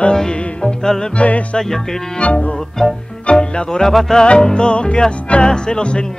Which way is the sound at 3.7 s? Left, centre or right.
Centre.